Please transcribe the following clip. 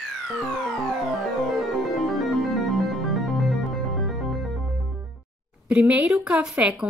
Primeiro café com